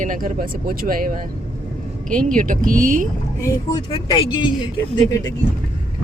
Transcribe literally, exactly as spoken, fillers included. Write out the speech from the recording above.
એના ઘર પાસે પહોંચવા આવ્યા. કેમ ગયો ટકી? એ હું થતાઈ ગઈ છે, કેમ દેખે ટકી?